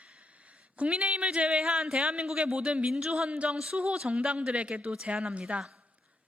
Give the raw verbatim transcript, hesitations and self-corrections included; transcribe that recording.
국민의힘을 제외한 대한민국의 모든 민주헌정 수호 정당들에게도 제안합니다.